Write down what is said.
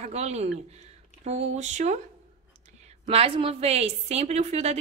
Argolinha. Puxo. Mais uma vez, sempre o fio da